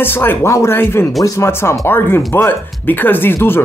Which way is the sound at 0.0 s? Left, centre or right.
Left.